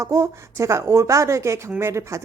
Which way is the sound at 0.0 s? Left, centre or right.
Right.